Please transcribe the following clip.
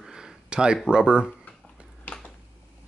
type rubber.